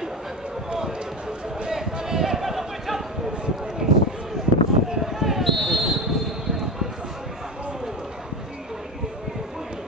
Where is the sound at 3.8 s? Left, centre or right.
Right.